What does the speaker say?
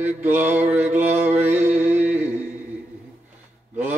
Glory, glory.